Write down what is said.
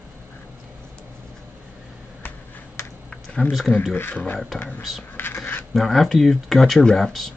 I'm just going to do it for 5 times. Now after you've got your wraps,